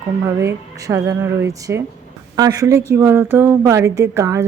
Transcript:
এরকমভাবে সাজানো রয়েছে। আসলে কি বলতো, বাড়িতে কাজ।